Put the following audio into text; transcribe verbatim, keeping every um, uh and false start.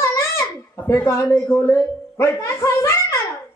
अपने काहे नहीं खोले? बैठ। खोलबा ना।